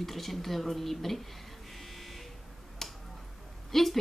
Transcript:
300 euro di libri. Li